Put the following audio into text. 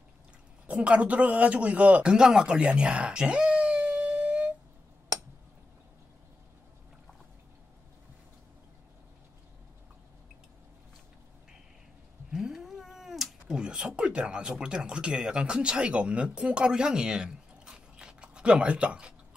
콩가루 들어가가지고 이거 건강 막걸리 아니야. 오, 야, 섞을 때랑 안 섞을 때랑 그렇게 약간 큰 차이가 없는 콩가루 향이 그냥 맛있다.